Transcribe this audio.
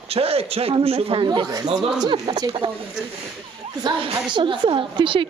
Çek çek. Bir şey Hanımefendi. olmaz. Nazar mı? Çek vallahi çek. Kız hadi hadi şuna. Sağ ol, teşekkür.